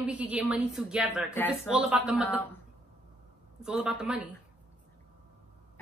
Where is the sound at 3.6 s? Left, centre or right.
Centre.